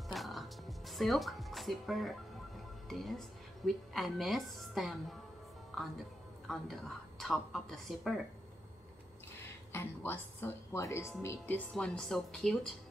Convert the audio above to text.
The silk zipper like this with Hermès stamp on the top of the zipper. And what is made this one so cute?